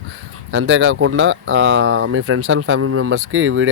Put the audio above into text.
అంతేకాకుండా మీ friends and family మెంబర్స్కి ఈ వీడియో.